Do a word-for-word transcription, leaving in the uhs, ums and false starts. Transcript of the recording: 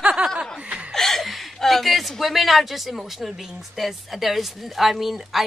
Because women are just emotional beings. There's, there is, I mean, I.